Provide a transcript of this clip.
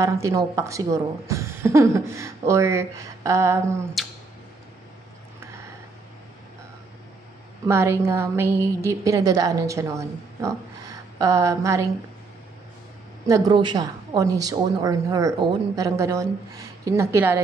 Parang tinopak siguro. Or maring may pinagdadaanan siya noon, no? Maring nag-grow siya on his own or on her own, parang ganon. Yung nakilala.